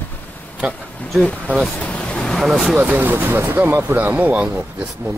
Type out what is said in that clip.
あ、話は前後しますが、マフラーもワンオフです。もう。